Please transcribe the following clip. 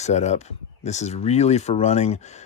Setup. This is really for running.